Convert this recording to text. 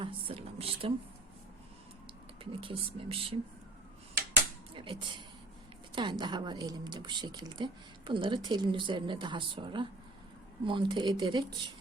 Hazırlamıştım. İpini kesmemişim. Evet. Bir tane daha var elimde bu şekilde. Bunları telin üzerine daha sonra monte ederek.